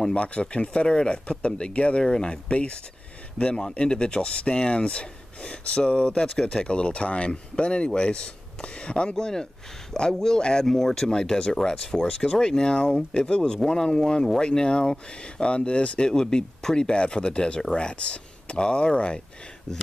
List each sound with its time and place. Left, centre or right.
0.1 s speech: left
2.0 s speech: centre
3.7 s speech: left
14.4 s speech: left
16.1 s speech: centre